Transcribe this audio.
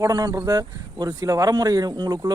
போடணுன்றத ஒரு சில வரமுறை உங்களுக்குள்ள.